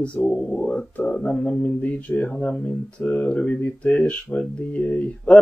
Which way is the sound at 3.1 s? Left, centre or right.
Left.